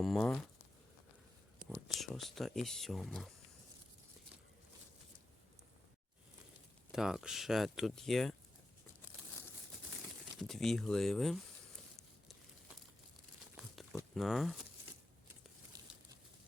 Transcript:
От шоста і сьома. Так, ще тут є дві гливи. От одна.